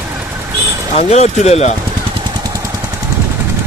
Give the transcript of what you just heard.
അങ്ങനെ പറ്റൂലല്ലോ.